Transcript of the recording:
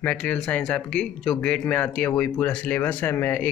Material science आपकी जो gate में आती है वही पूरा सिलेबस है। मैं।